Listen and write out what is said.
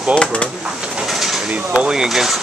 Bober, and he's bowling against